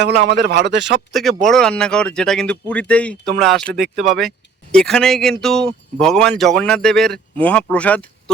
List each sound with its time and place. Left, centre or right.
0.0 s a man's voice: right
1.1 s speech: centre